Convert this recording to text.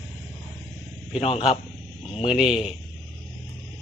พี่น้องครับ มื้อนี้